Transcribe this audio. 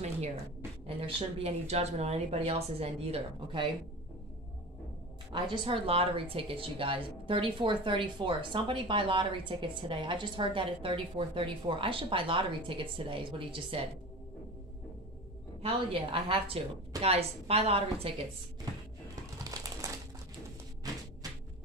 Here, and there shouldn't be any judgment on anybody else's end either, okay? I just heard lottery tickets, you guys. 3434. Somebody buy lottery tickets today. I just heard that at 3434. I should buy lottery tickets today is what he just said. Hell yeah, I have to. Guys, buy lottery tickets.